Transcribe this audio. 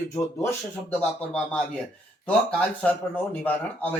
જો દોષ શબ્દ વાપરવામાં આવીએ તો કાલ સર્પનો નિવારણ અવશ્ય.